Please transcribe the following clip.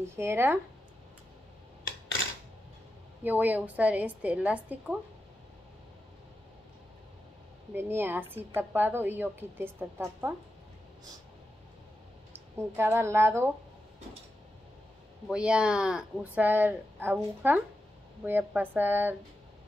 Tijera. Yo voy a usar este elástico. Venía así tapado y yo quité esta tapa. En cada lado voy a usar aguja. Voy a pasar.